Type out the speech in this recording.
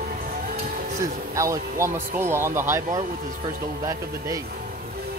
This is Alec LaMuscola on the high bar with his first double back of the day.